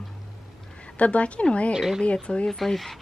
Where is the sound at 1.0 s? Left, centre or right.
Left.